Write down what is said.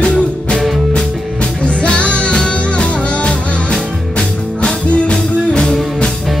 'Cause I'm feeling blue.